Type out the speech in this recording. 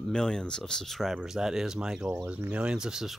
Millions of subscribers. That is my goal, is millions of subscribers.